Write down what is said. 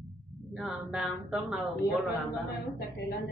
No, andaban estómago, bolo, Y yo no me gusta que el.